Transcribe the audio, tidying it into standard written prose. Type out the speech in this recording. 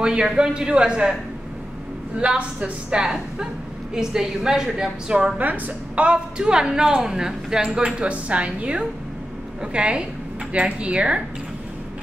What you're going to do as a last step is that you measure the absorbance of two unknown that I'm going to assign you. Okay, they're here.